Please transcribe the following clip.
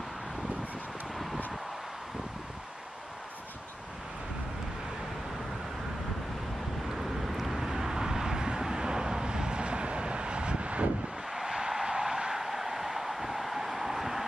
(no speech)